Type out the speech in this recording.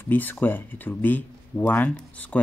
B square, it will be 1 square.